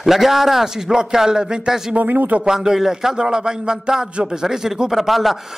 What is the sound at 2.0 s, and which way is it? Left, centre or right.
Speech, right.